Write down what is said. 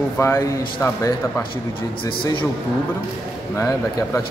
Vai estar aberta a partir do dia 16 de outubro, né, daqui a praticamente